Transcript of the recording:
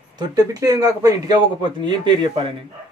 తొట్టె బిట్లు ఏం కాకపోయి ఇంటికి అవ్వకపోతుంది, ఏం పేరు చెప్పాలి నేను?